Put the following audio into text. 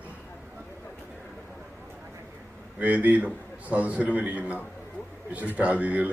വേദിയിലും സദസ്സിലും ഇരിക്കുന്ന വിശിഷ്ടാതിഥികളെ.